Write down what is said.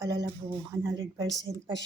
Palalabo, 100% pa.